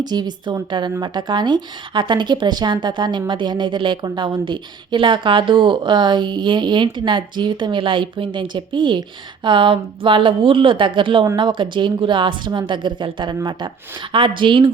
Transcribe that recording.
జీవిస్తూ ఉంటాడనమాట. కానీ అతనికి ప్రశాంతత, నెమ్మది అనేది లేకుండా ఉంది. ఇలా కాదు, ఏంటి నా జీవితం ఇలా అయిపోయింది అని చెప్పి వాళ్ళ ఊర్లో దగ్గరలో ఉన్న ఒక జైన్ గురు ఆశ్రమం దగ్గరికి వెళ్తారనమాట. ఆ జైన్.